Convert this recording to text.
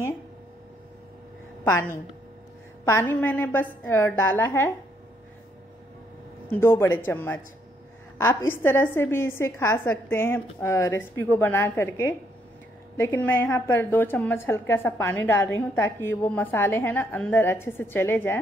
पानी मैंने बस डाला है 2 बड़े चम्मच। आप इस तरह से भी इसे खा सकते हैं रेसिपी को बना करके, लेकिन मैं यहाँ पर 2 चम्मच हल्का सा पानी डाल रही हूँ ताकि वो मसाले हैं ना अंदर अच्छे से चले जाएं।